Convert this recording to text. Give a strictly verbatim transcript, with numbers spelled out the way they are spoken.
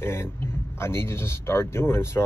And I need to just start doing. So.